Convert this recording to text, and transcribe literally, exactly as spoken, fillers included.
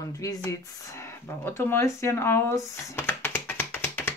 Und wie sieht's bei Otto Mäuschen aus?